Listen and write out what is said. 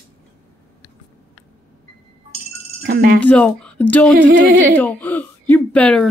Come back. Don't, don't, don't, don't, don't. You better.